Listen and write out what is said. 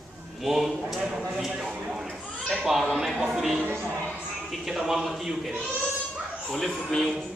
Mon omyero obi dongo lonyo. Tekwaro ma megwa pudi ki kit ma wan watiyo kwede pole pud miyo.